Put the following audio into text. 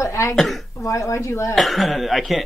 Why'd you laugh? I can't.